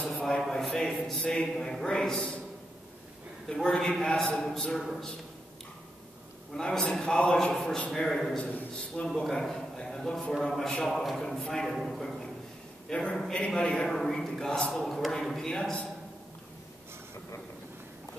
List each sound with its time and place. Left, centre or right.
0.1 s a man's voice: centre
3.4 s a man's voice: centre
6.5 s a man's voice: centre
8.4 s a man's voice: centre
9.0 s a man's voice: centre